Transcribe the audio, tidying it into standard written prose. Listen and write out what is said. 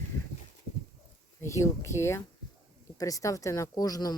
Гілки. І представте, на кожному.